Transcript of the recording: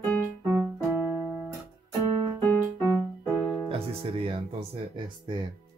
Así sería. Entonces,